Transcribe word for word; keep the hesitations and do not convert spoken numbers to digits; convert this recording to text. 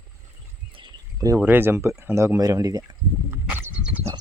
அப்படியே ஒரே ஜம்ப்பு அந்த பக்கம் போயிட வேண்டியது.